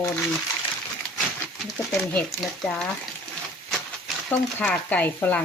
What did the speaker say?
น นี่ก็เป็นเห็ดนะจ๊ะ ต้มข่าไก่ฝรั่ง